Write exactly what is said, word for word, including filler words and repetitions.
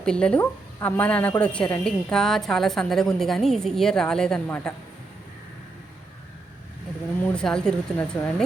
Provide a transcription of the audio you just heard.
పిల్లలు, అమ్మ నాన్న కూడా వచ్చారండి. ఇంకా చాలా సందడిగా ఉంది కానీ ఈ ఇయర్ రాలేదన్నమాట. ఇదిగో మూడు సార్లు తిరుగుతున్నారు చూడండి.